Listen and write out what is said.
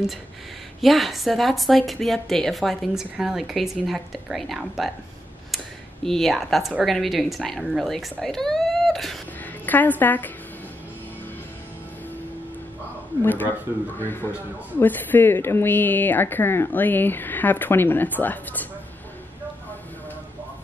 Yeah, so that's like the update of why things are kind of like crazy and hectic right now. But yeah, that's what we're gonna be doing tonight. I'm really excited. Kyle's back. I brought food, reinforcements. With food, and we are currently have 20 minutes left.